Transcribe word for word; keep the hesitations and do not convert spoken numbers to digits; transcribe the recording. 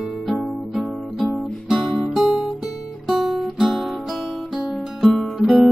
(no speech)